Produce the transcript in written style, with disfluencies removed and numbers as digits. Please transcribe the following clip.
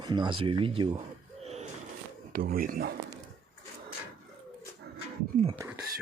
Назві відео, то видно. Ну, тут все.